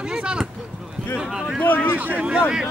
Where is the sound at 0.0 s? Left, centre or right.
Centre.